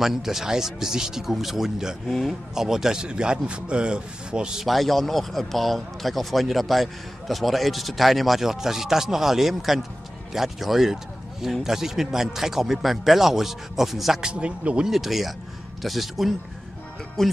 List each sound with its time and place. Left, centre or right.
0.0 s a man's voice: centre
2.0 s a man's voice: centre
2.5 s a man's voice: centre
4.6 s a man's voice: centre
14.3 s a man's voice: centre
14.9 s a man's voice: centre